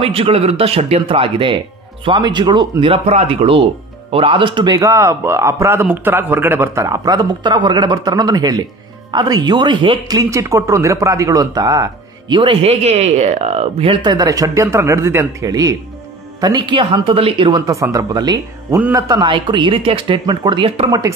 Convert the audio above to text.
ಸ್ವಾಮೀಜಿಗಳ ವಿರುದ್ಧ ಷಡ್ಯಂತ್ರ ಆಗಿದೆ, ಸ್ವಾಮೀಜಿಗಳು ನಿರಪರಾಧಿಗಳು, ಅವರು ಆದಷ್ಟು ಬೇಗ ಅಪರಾಧ ಮುಕ್ತರಾಗಿ ಹೊರಗಡೆ ಬರ್ತಾರೆ, ಅಪರಾಧ ಮುಕ್ತರಾಗಿ ಹೊರಗಡೆ ಬರ್ತಾರೆ ಅನ್ನೋದನ್ನ ಹೇಳಿ. ಆದ್ರೆ ಇವರು ಹೇಗೆ ಕ್ಲೀನ್ ಚಿಟ್ ಕೊಟ್ಟರು ನಿರಪರಾಧಿಗಳು ಅಂತ, ಇವರೇ ಹೇಗೆ ಹೇಳ್ತಾ ಇದ್ದಾರೆ ಷಡ್ಯಂತ್ರ ನಡೆದಿದೆ ಅಂತ ಹೇಳಿ? ತನಿಖೆಯ ಹಂತದಲ್ಲಿ ಇರುವಂತ ಸಂದರ್ಭದಲ್ಲಿ ಉನ್ನತ ನಾಯಕರು ಈ ರೀತಿಯಾಗಿ ಸ್ಟೇಟ್ಮೆಂಟ್ ಕೊಡೋದು ಎಷ್ಟರ ಮಟ್ಟಿಗೆ?